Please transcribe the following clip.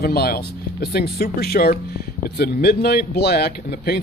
Miles. This thing's super sharp. It's in midnight black and the paint's